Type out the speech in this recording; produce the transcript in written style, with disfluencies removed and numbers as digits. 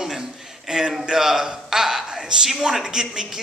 And she wanted to get me